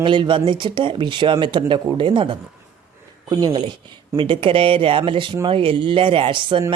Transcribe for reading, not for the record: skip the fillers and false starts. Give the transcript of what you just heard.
വന്നിച്ചിട്ട് വിശ്വാമിത്രന്റെ കൂടെ നടന്നു. കുഞ്ഞുങ്ങളെ, മിടുക്കരായ രാമലക്ഷ്മണ എല്ലാ രാക്ഷസന്മാർ.